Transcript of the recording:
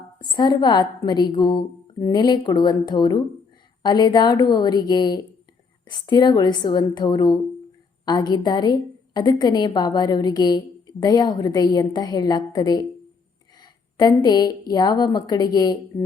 ಸರ್ವ ಆತ್ಮರಿಗೂ ನೆಲೆ ಕೊಡುವಂಥವರು, ಅಲೆದಾಡುವವರಿಗೆ ಸ್ಥಿರಗೊಳಿಸುವಂಥವರು ಆಗಿದ್ದಾರೆ. ಅದಕ್ಕನೇ ಬಾಬಾರವರಿಗೆ ದಯಾ ಹೃದಯ ಅಂತ ಹೇಳಲಾಗ್ತದೆ. ತಂದೆ ಯಾವ ಮಕ್ಕಳಿಗೆ